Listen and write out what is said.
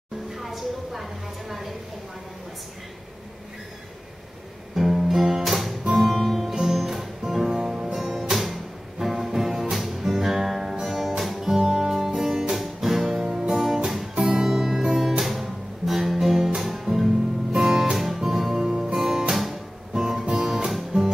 ค่ะชื่อลูกกวางนะคะ จะมาเล่นเพลง More Than Words ค่ะ